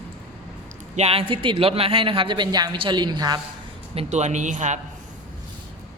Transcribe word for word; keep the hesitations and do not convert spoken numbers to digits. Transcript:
ยางที่ติดรถมาให้นะครับ จะเป็นยางมิชลินครับ เป็นตัวนี้ครับ